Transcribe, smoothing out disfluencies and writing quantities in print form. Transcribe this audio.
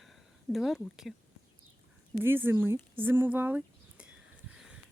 2 роки. Дві зими зимували.